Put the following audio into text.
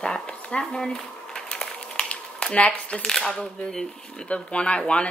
That's that one. Next, this is probably the one I wanted.